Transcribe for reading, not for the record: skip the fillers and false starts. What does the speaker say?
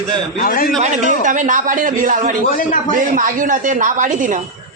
પણ બિલ તમે ના પાડી ને બિલ આલવાની. બોલે ના પાડે. બિલ માગ્યું ને તે ના પાડી હતી ને.